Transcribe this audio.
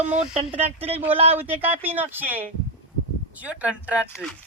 હું ટંટ્રાક્ટરી બોલાવું તે કાપી નાખશે. ચિયો ટંટ્રાટરી?